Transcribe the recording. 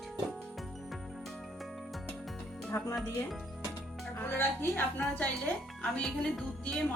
ঢাকনা দিয়ে। আর বলে রাখি, আপনারা চাইলে আমি এখানে দুধ দিয়ে।